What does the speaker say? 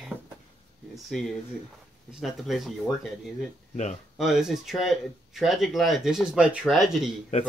Let's see, it's not the place that you work at, is it? No. Oh, this is Tragic Life. This is by Tragedy.